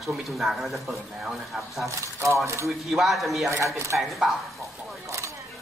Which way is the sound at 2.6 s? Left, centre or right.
Centre.